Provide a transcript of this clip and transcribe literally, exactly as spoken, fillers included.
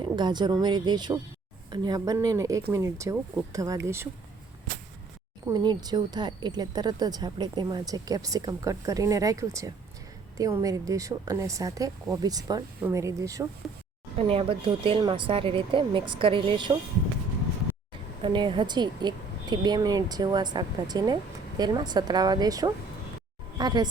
ગાજર ઉમેરી દઈશું અને આ બંનેને એક મિનિટ જેવું કૂક થવા દઈશું. એક મિનિટ જેવું થાય એટલે તરત જ આપણે તેમાં જે કેપ્સિકમ કટ કરીને રાખ્યું છે તે ઉમેરી દઈશું અને સાથે કોબીજ પણ ઉમેરી દઈશું અને આ બધું તેલમાં સારી રીતે મિક્સ કરી લઈશું અને હજી એકથી બે મિનિટ જેવું આ શાકભાજીને તેલમાં સતળાવા દઈશું. આ.